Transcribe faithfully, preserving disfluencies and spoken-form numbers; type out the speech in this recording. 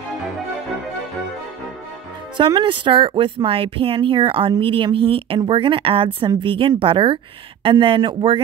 So I'm gonna start with my pan here on medium heat, and we're gonna add some vegan butter, and then we're gonna